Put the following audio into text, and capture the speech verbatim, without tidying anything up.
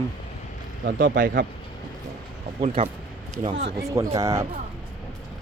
ตอนต่อไปครับ ขอบคุณครับพี่น้องสุขสุขคนครับ